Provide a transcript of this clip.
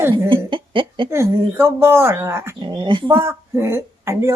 หือก็บ่ล่ะ เออ บ่หืออันเดียว